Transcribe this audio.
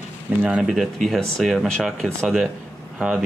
من هنا بدأت بيها تصير مشاكل صدى. هذه.